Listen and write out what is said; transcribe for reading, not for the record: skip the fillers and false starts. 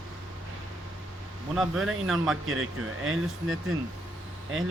Buna böyle inanmak gerekiyor. Ehl-i sünnetin, ehli